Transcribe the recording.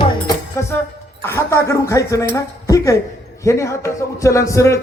कसं हाताकडून खायचं नाही ना, ठीक आहे. ह्याने हात असं उचलला आणि सरळ.